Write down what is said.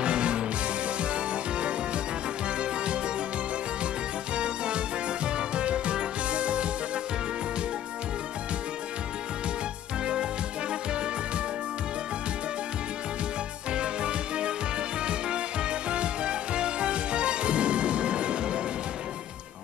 (no speech)